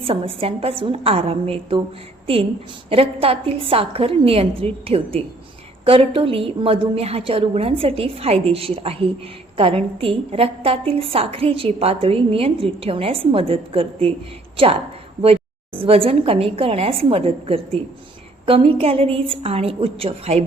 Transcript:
समस्यांपासून आराम मिळतो. 3. रक्तातील साखर नियंत्रित ठेवते. करटोली मधुमेहाच्या रुग्णांसाठी फायदेशीर आहे, कारण ती रक्तातील साखरेची पातळी नियंत्रित ठेवण्यास मदत करते. 4. वजन कमी करण्यास मदत करते. कमी कॅलरीज आणि उच्च फायबर.